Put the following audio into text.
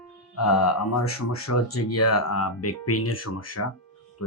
আমার সমস্যা হচ্ছে গিয়া ব্যাক পেইনের সমস্যা। তো।